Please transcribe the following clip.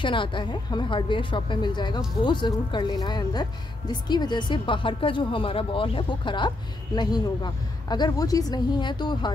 आता है, हमें हार्डवेयर शॉप में मिल जाएगा, वो ज़रूर कर लेना है अंदर, जिसकी वजह से बाहर का जो हमारा बॉल है वो ख़राब नहीं होगा। अगर वो चीज़ नहीं है तो।